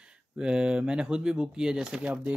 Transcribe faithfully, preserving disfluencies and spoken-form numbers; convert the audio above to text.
मैंने ख़ुद भी बुक की है, जैसे कि आप देख।